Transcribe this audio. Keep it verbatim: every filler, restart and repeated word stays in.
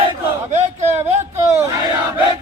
ಬೇಕೇ ಬೇಕು.